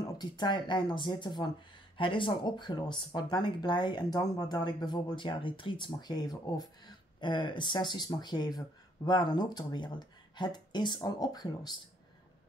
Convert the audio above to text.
Op die tijdlijn daar zitten van: het is al opgelost. Wat ben ik blij en dankbaar dat ik bijvoorbeeld, ja, retreats mag geven of sessies mag geven, waar dan ook ter wereld. Het is al opgelost.